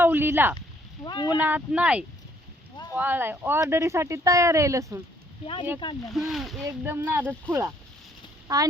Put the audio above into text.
सावलीला, उन्हात नाही, वाळलाय. ऑर्डरीसाठी तयार आहे लसूण. एकदम नादच खुळा. आणि.